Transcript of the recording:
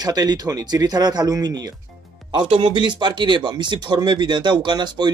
ჩატელითონი, ძირითადად ალუმინია. ავტომობილის პარკირება მისი ფორმებიდან და უკანა.